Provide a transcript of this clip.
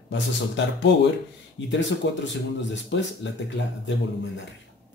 Vas a soltar power y 3 o 4 segundos después la tecla de volumen arriba.